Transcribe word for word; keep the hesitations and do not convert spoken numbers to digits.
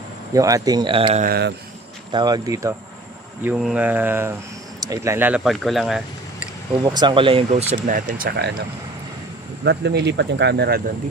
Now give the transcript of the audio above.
Yung ating uh, tawag dito, yung uh, wait lang, lalapag ko lang ha. Bubuksan ko lang yung ghost tube natin tsaka ano. Ba't lumilipat yung camera doon?